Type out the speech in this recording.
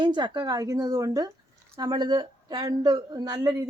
ചക്ക കായ്ക്കുന്നത് കൊണ്ട് നമ്മളിത് രണ്ട് നല്ല രീതിയിൽ.